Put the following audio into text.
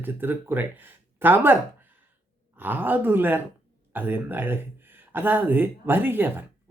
திருக்குறள். தமர் ஆதுலர், அது என்ன அழகு! அதாவது வறியவன்.